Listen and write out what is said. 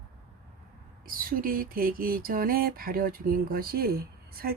술이 되기 전에 발효 중인 것이.